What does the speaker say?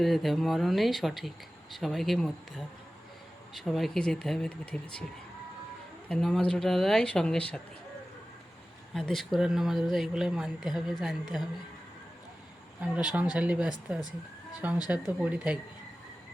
যেতে হবে, মরণেই সঠিক। সবাইকে মরতে হবে, সবাইকে যেতে হবে পৃথিবী ছেড়ে। তাই নামাজ রোজাই সঙ্গের সাথী। হাদিস, কোরআন, নামাজ রোজা এগুলোই মানতে হবে, জানতে হবে। আমরা সংসার নিয়ে ব্যস্ত আছি, সংসার তো পড়ে থাকবে।